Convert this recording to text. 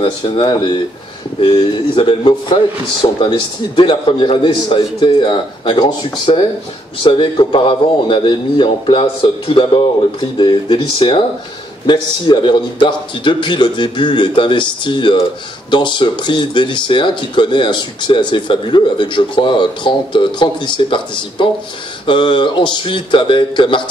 National et Isabelle Mauffret qui se sont investis. Dès la première année, ça a été un grand succès. Vous savez qu'auparavant, on avait mis en place tout d'abord le prix des lycéens. Merci à Véronique Barthes qui, depuis le début, est investie dans ce prix des lycéens qui connaît un succès assez fabuleux avec, je crois, 30 lycées participants. Ensuite, avec Martine